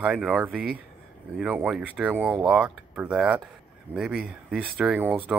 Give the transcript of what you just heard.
Behind an RV and you don't want your steering wheel locked for that. Maybe these steering wheels don't.